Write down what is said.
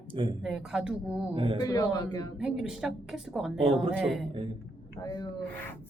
네, 가두고 네. 그런 끌려가게 하고. 행위를 시작했을 것 같네요. 그렇죠. 네. 예. 아유.